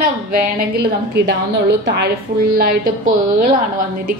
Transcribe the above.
വേണമെങ്കിൽ നമുക്ക് ഇടാവുന്നുള്ളൂ. താഴെ ഫുള്ളായിട്ട് പേളാണ് വന്നിരിക്കുന്നത്.